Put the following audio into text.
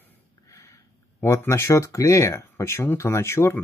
Вот насчет клея, почему-то на черный.